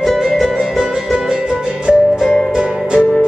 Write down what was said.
(no speech)